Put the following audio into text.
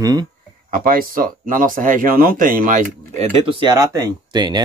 Rapaz, só, na nossa região não tem, mas dentro do Ceará tem. Tem, né?